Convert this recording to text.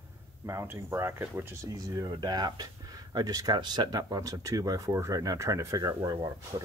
Mounting bracket, which is easy to adapt. I just got it setting up on some 2x4s right now, trying to figure out where I want to put